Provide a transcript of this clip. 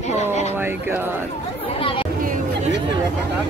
Oh my God.